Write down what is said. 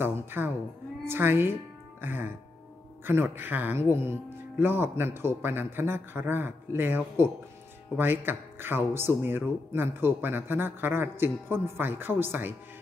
2 เท่า ใช้ ขนดหางวงรอบนันโทปนันทนาคราชแล้วกดไว้กับเขาสุเมรุ นันโทปนันทนาคราชจึงพ่นไฟเข้าใส่